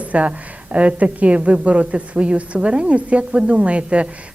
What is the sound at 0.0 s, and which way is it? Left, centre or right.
A woman's voice, right.